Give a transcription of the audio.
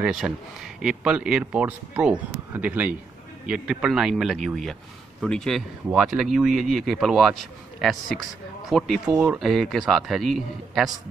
Apple AirPods pro देख लें जी, ये 999 में लगी हुई है। तो नीचे वॉच लगी हुई है जी, एक Apple watch S6 44 के साथ है जी। S।